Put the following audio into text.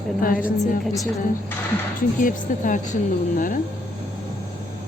Ben Tarçın ayrıntıyı yapmışlar. kaçırdım. Çünkü hepsi de tarçınlı bunların.